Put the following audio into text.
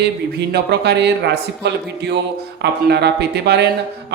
বিভিন্ন প্রকারের রাশিফল ভিডিও আপনারা পেতে পারেন।